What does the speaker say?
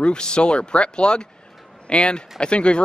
Roof Solar Prep Plug, and I think we've